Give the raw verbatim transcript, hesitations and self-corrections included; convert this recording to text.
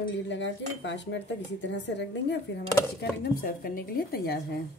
Lead लगा के पाँच मिनट तक इसी तरह से रख देंगे। फिर हमारा चिकन एकदम सर्व करने के लिए तैयार है।